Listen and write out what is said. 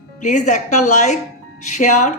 Please একটা like, share.